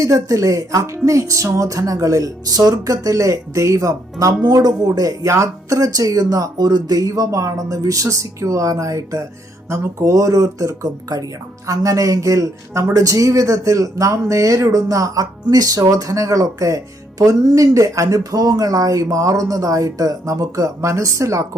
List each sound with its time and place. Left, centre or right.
0.0 s speech: right